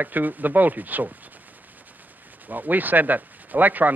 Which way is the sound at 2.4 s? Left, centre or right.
Right.